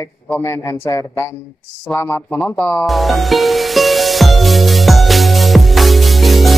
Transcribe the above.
Comment, and share, dan selamat menonton.